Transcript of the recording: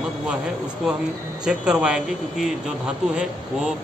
हुआ है उसको हम चेक करवाएंगे, क्योंकि जो धातु है वो।